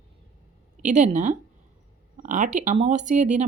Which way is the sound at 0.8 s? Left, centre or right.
Right.